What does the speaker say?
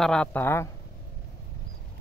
Rata.